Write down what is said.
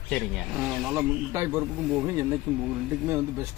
சரிங்க. நல்லா மிட்டாய் பருப்புக்கும் போகும், எண்ணெய்க்கும் போகும், ரெண்டுக்குமே வந்து பெஸ்ட்.